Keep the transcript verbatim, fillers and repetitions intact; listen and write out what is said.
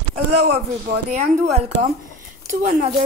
Hello everybody and welcome to another.